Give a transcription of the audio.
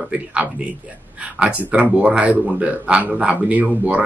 അഭിനയിക്കാൻ. ആ ചിത്രം ബോറായതുകൊണ്ട് താങ്കളുടെ അഭിനയവും.